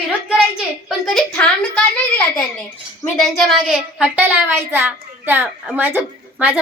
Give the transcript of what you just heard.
विरोध करायचे, पण कधी ठाम का नाही दिला त्यांनी. मी त्यांच्या मागे हट्ट लावायचा. त्या माझं माझं.